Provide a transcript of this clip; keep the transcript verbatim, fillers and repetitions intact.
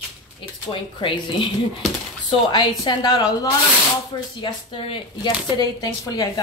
It's going crazy. So I sent out a lot of offers yesterday. Yesterday, thankfully, I got